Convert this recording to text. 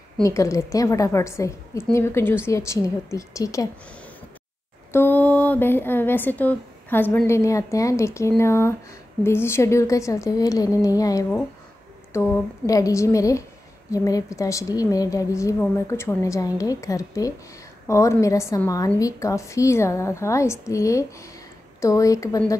निकल लेते हैं फटाफट से, इतनी भी कंजूसी अच्छी नहीं होती, ठीक है। तो वैसे तो हस्बैंड लेने आते हैं, लेकिन बिज़ी शेड्यूल के चलते हुए लेने नहीं आए वो। तो डैडी जी मेरे, जो मेरे पिताश्री, मेरे डैडी जी, वो मेरे को छोड़ने जाएंगे घर पे। और मेरा सामान भी काफ़ी ज़्यादा था, इसलिए तो एक बंदा।